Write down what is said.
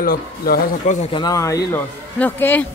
Esas cosas que andaban ahí, los... ¿Los qué?